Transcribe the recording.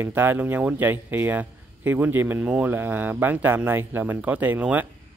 Tay luôn nha quý anh chị. Thì khi quý anh chị mình mua là bán tràm này là mình có tiền luôn á.